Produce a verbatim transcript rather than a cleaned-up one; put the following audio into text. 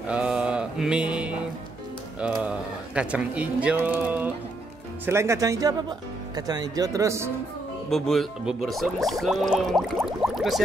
Uh, mie, uh, kacang hijau. Selain kacang hijau apa, Pak? Kacang hijau terus bubur bubur sumsum. Terus.